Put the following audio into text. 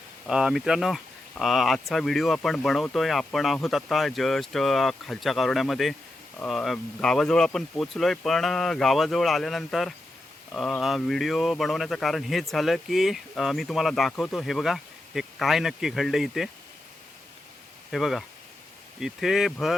मित्रांनो, आजचा व्हिडिओ आपण बनवतोय. आपण आहोत आता जस्ट खालच्या कारोड्यामध्ये. गावाजवळ आपण पोचलो आहे, पण गावाजवळ आल्यानंतर व्हिडिओ बनवण्याचं कारण हेच झालं की मी तुम्हाला दाखवतो. हे बघा, हे काय नक्की घडलं इथे. हे बघा, इथे भर.